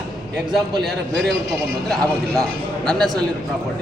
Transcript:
Example ಯಾರೋ ಬೇರೆಯವ್ರು ತೊಗೊಂಡು ಅಂದರೆ ಆಗೋದಿಲ್ಲ. ನನ್ನ ಹೆಸರಲ್ಲಿರೋ ಪ್ರಾಪರ್ಟಿ.